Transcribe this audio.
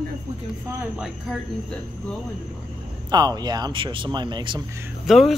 Wonder if we can find like curtains that glow in the dark. Oh yeah, I'm sure somebody makes them. Those.